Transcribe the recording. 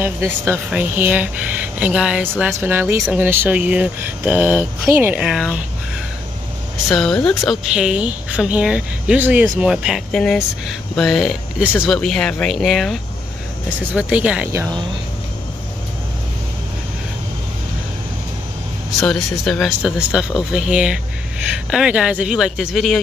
Have this stuff right here. And guys, last but not least, I'm going to show you the cleaning aisle. So it looks okay from here. Usually it's more packed than this, but this is what we have right now. This is what they got, y'all. So this is the rest of the stuff over here. All right, guys, if you like this video,